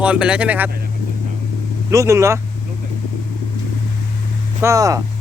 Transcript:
รไปแล้วใช่ไหมครับ ลูกหนึ่งเนาะ ก็